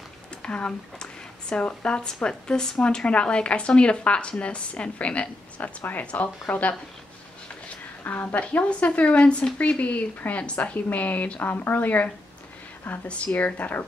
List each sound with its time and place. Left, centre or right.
0.4 s a woman's voice: left
8.0 s a woman's voice: left
13.0 s a woman's voice: left
13.4 s a woman's voice: left